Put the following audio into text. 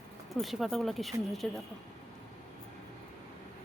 তুলসী পাতাগুলো কি সুন্দর হয়েছে দেখো।